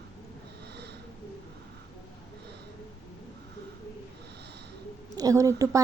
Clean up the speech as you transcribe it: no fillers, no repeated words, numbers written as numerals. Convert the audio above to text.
এখন একটু।